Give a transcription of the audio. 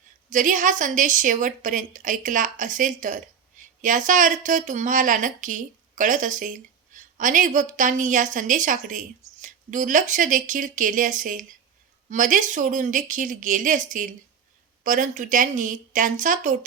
जरी हा संदेश शेवटपर्यंत ऐकला असेल तर याचा अर्थ तुम्हाला नक्की कळत असेल. अनेक भक्तांनी या संदेशाकडे दुर्लक्ष देखील केले असेल, मध्येच सोडून देखील गेले असतील, परंतु त्यांनी त्यांचा तोटा.